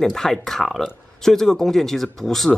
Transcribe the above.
点太卡了，所以这个弓箭其实不适。